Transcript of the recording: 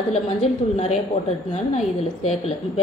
அதில் மஞ்சள் தூள் நிறையா போட்டதுனால நான் இதில் சேர்க்கல.